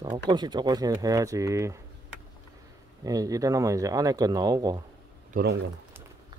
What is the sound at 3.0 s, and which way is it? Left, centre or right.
Speech, centre.